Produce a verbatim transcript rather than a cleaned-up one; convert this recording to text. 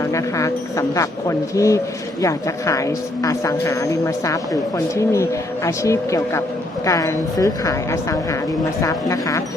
นะคะสำหรับคนที่อยากจะขายอสังหาริมทรัพย์ หรือคนที่มีอาชีพเกี่ยวกับการซื้อขายอสังหาริมทรัพย์นะคะ